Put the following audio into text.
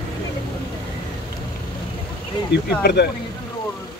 ഇപ്പുറത്തെ.